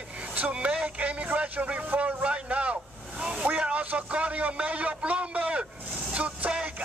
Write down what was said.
To make immigration reform right now. We are also calling on Mayor Bloomberg to take